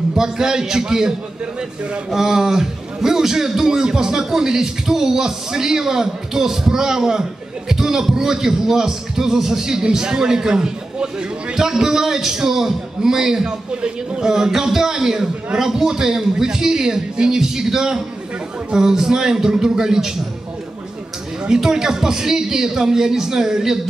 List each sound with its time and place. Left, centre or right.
0.1 s a man's voice: centre
21.5 s a man's voice: centre